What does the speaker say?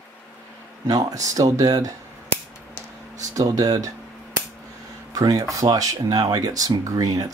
No, it's still dead. Still dead. Pruning it flush, and now I get some green. It